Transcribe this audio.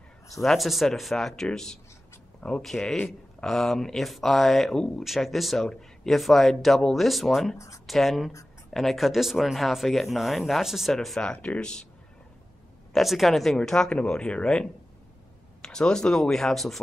So that's a set of factors. Okay, if I, ooh, check this out. If I double this one, 10, and I cut this one in half, I get 9. That's a set of factors. That's the kind of thing we're talking about here, right? So let's look at what we have so far.